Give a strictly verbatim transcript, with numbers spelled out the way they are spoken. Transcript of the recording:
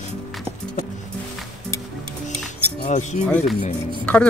아, 수육이 됐네. 칼이.